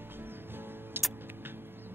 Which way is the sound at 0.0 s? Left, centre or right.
Right.